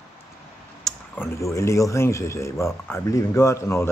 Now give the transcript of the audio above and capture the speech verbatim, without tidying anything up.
Going to do illegal things, they say. Well, I believe in God and all that.